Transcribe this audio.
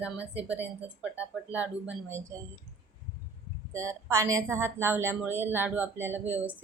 गरम असेपर्यंतच पटापट लाडू बनवायचे आहेत. तर पाण्याचा हात लावल्यामुळे लाडू आपल्याला व्यवस्थित.